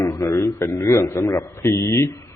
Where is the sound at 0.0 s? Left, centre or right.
Left.